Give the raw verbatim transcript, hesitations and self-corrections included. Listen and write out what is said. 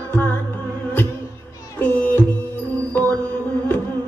มัน ปีนี้ฝน